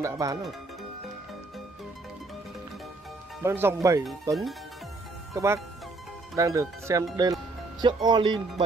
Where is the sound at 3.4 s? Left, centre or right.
Centre.